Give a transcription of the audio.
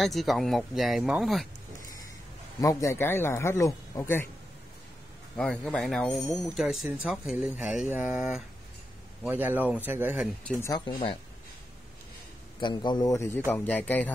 Chỉ còn một vài món thôi, một vài cái là hết luôn. Ok. Rồi các bạn nào muốn chơi xin sót thì liên hệ qua Zalo, mình sẽ gửi hình xin sót cho các bạn. Cần câu lua thì chỉ còn vài cây thôi.